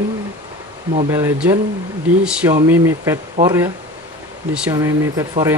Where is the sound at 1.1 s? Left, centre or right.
Centre.